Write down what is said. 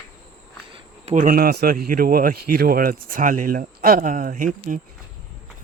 पूर्ण असं हिरवं हिरवळ झालेलं आहे.